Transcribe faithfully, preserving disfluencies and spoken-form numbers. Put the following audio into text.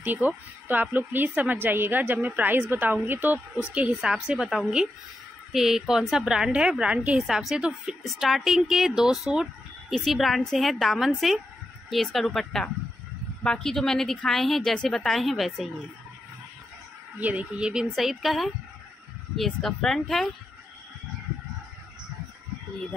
को। तो आप लोग प्लीज़ समझ जाइएगा, जब मैं प्राइस बताऊंगी तो उसके हिसाब से बताऊंगी कि कौन सा ब्रांड है, ब्रांड के हिसाब से। तो स्टार्टिंग के दो सूट इसी ब्रांड से हैं, दामन से, ये इसका दुपट्टा। बाकी जो मैंने दिखाए हैं जैसे बताए हैं वैसे ही हैं। ये देखिए, ये बिन सईद का है, ये इसका फ्रंट है, ये इधर।